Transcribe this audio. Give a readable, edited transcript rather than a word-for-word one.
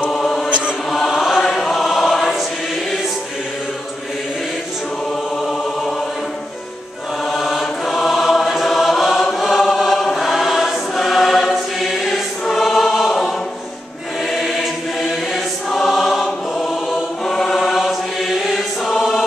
My heart is filled with joy. The God of love has left his throne, made this humble world his own.